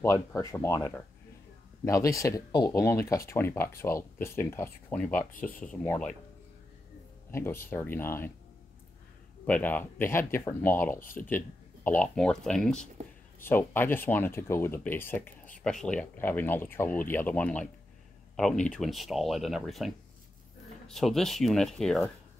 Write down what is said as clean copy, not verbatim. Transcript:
Blood pressure monitor. Now they said, oh, it will only cost 20 bucks. Well, this didn't cost 20 bucks. This is more like, I think it was 39. But they had different models that did a lot more things. So I just wanted to go with the basic, especially after having all the trouble with the other one. Like, I don't need to install it and everything. So this unit here